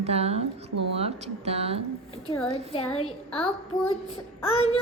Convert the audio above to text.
Так, хлопчик, так.